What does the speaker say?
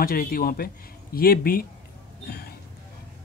रही थी वहाँ पे। ये बी।